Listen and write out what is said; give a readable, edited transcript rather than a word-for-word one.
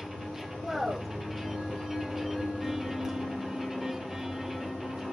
Whoa.